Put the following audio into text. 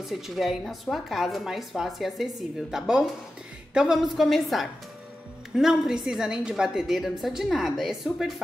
Você tiver aí na sua casa, mais fácil e acessível, tá bom? Então vamos começar. Não precisa nem de batedeira, não precisa de nada, é super fácil.